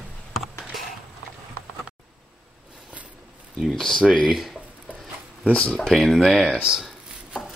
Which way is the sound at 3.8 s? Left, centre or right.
Centre.